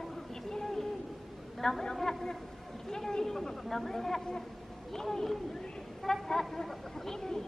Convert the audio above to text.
一塁、野村、一塁、野村、二塁、笹、二塁。